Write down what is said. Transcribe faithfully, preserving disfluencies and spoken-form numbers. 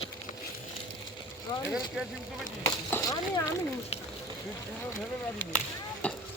আমি আমি। তুই তুলে ফেলে রাখবি।